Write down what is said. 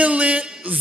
Жили.